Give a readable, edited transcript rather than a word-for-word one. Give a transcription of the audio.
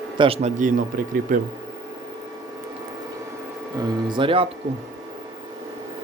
Теж надійно прикріпив зарядку.